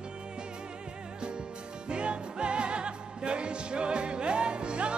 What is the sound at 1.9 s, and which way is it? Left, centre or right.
Music, right.